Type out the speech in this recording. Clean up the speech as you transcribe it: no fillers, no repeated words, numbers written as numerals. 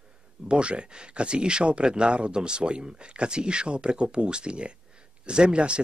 Bože, kad si išao pred narodom svojim, kad si išao preko pustinje, zemlja se